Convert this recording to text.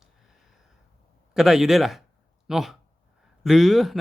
ก็ได้อยู่ได้ล่ะเนาะ หรือ